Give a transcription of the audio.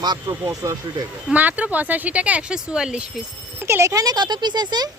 মাত্র 85 টাকা। মাত্র 85 টাকা, 144 পিস। আঙ্কেল, এখানে কত পিস আছে?